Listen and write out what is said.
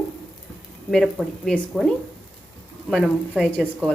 మిరప్పొడి వేసుకొని మనం ఫ్రై చేసుకోవాలి.